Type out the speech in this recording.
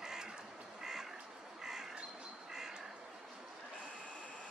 (no speech)